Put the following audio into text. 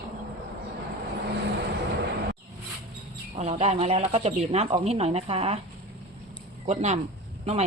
พอเราได้มาแล้วเราก็จะบีบน้ำออกนิดหน่อยนะคะ กดน้ำหน่อไม้